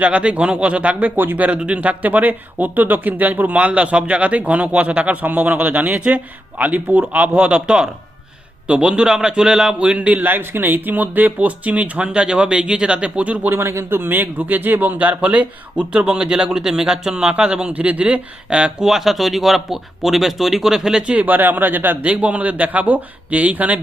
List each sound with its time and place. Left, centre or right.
0.0 s speech: right
1.5 s a man's voice: right
10.2 s speech: right
13.5 s speech: right
18.5 s a man's voice: centre
21.2 s a man's voice: right